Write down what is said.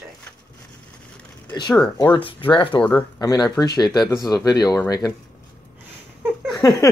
Sure, or it's draft order. I mean, I appreciate that. This is a video we're making.